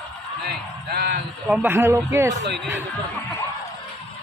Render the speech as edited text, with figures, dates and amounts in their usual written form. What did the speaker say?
Lomba ngelukis.